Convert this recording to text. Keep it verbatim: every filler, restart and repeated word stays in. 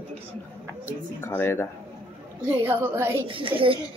カレーだ。やばい。